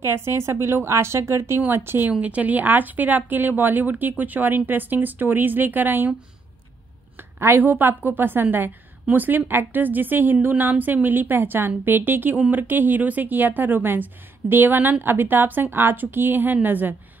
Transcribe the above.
कैसे हैं सभी लोग? आशा करती हूँ अच्छे ही होंगे। चलिए आज फिर आपके लिए बॉलीवुड की कुछ और इंटरेस्टिंग स्टोरीज लेकर आई हूँ। I hope आपको पसंद आए। मुस्लिम एक्ट्रेस जिसे हिंदू नाम से मिली पहचान, बेटे की उम्र के हीरो से किया था रोमांस, देवानंद अमिताभ संग आ चुकी है नज़र।